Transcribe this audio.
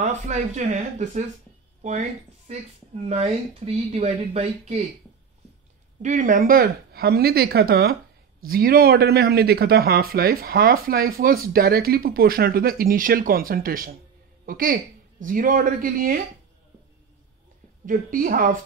Half life जो है this is 0.693 divided by K. Do you remember हमने देखा था जीरो ऑर्डर में, हमने देखा था half life. Half life was directly proportional to the initial concentration. Okay, zero order के लिए जो टी हाफ।